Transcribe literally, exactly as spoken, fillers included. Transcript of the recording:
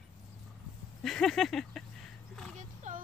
They get so